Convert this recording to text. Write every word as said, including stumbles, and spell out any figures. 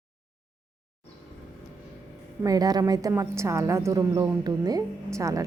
మేడారం అయితే మాకు చాలా దూరంలో ఉంటుంది, చాలా.